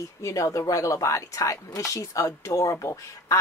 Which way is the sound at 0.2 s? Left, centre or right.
Left.